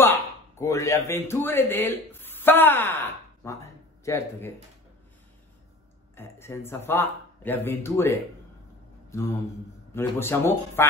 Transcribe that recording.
Fa con le avventure del Fa. Ma certo che senza Fa le avventure non le possiamo fare.